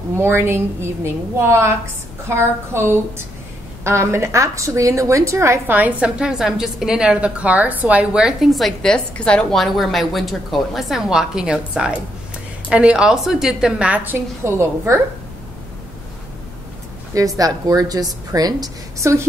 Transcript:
Morning, evening walks, car coat. And actually in the winter, I find sometimes I'm just in and out of the car, so I wear things like this because I don't want to wear my winter coat unless I'm walking outside. And they also did the matching pullover. There's that gorgeous print. So